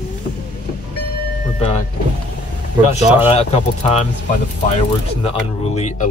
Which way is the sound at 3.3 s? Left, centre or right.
Left.